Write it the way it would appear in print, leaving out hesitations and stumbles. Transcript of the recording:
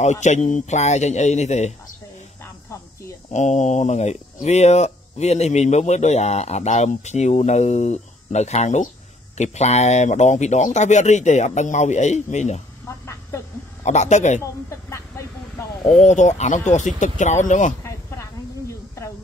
ឲ្យចេញផ្លែចេញអីនេះទេ? អត់ទេ តាមធម្មជាតិ។ អូ ហ្នឹងហើយ វានេះមីងមើលដូចអាដើមភ្ញៀវនៅខាងនោះ គេផ្លែម្ដងពីរដង តែវាអត់រីកទេ អត់ដឹងមកពីអីមីង។ អត់ដាក់ទឹក។ អត់ដាក់ទឹកទេ? បូមទឹកដាក់3 4ដង។ អូ តអាហ្នឹងតួស៊ីទឹកច្រើនអញ្ចឹង។ ខែប្រាំងយើងត្រូវ។